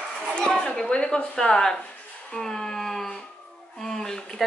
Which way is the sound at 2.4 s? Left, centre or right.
Centre.